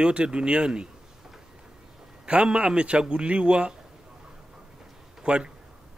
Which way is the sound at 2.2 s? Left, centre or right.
Right.